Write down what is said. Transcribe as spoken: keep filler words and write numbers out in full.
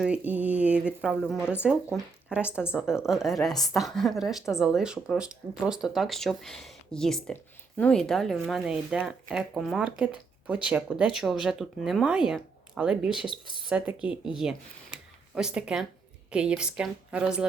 І відправлю в морозилку. Решта, решта, решта залишу просто так, щоб їсти. Ну і далі в мене йде екомаркет по чеку. Дечого вже тут немає, але більшість все-таки є. Ось таке київське розливне.